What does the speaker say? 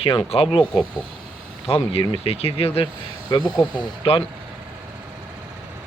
Taşıyan kablo kopuk. Tam 28 yıldır ve bu kopukluktan.